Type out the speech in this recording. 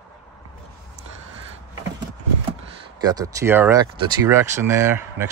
Got the TRX, the T-Rex in there.